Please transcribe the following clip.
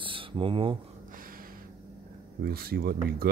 Momo. We'll see what we got.